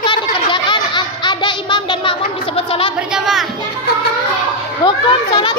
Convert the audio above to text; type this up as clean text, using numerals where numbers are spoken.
Dikerjakan ada imam dan makmum disebut sholat berjamaah. Hukum sholat.